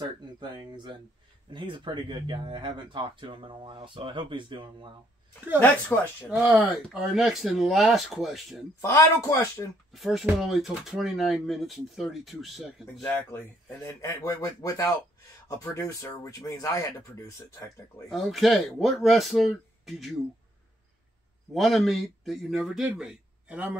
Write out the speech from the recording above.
Certain things, and he's a pretty good guy. I haven't talked to him in a while, so I hope he's doing well. Good. Next question. All right. Our next and last question. Final question. The first one only took 29 minutes and 32 seconds. Exactly. And then without a producer, which means I had to produce it technically. Okay. What wrestler did you want to meet that you never did meet? And I'm